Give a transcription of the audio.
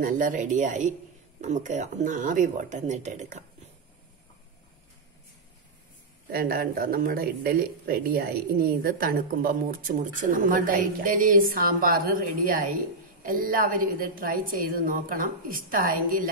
നല്ല റെഡിയായി. നമുക്ക് ഒന്ന് ആവി പോട്ടെ, എന്നിട്ട് എടുക്കാം. വേണ്ട കണ്ടോ, നമ്മുടെ ഇഡ്ഡലി റെഡിയായി. ഇനി ഇത് തണുക്കുമ്പോൾ മുറിച്ച് മുറിച്ച് നമ്മുടെ ഇഡ്ഡലി സാമ്പാറിന് റെഡിയായി. എല്ലാവരും ഇത് ട്രൈ ചെയ്ത് നോക്കണം. ഇഷ്ടമായെങ്കിൽ.